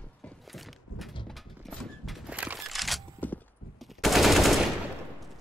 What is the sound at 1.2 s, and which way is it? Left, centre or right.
Horse, centre.